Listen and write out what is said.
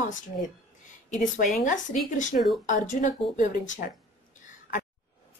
అవసరం లేదు. ఇది స్వయంగా శ్రీకృష్ణుడు అర్జునకు వివరించాడు.